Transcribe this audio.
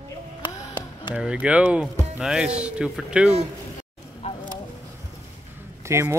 There we go. Nice. 2 for 2. Team